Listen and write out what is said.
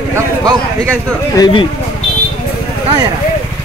भाऊ, हे काय? A B. काय?